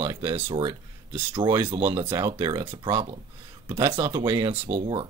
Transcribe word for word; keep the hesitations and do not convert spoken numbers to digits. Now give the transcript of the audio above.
Like this, or it destroys the one that's out there, that's a problem. But that's not the way Ansible works.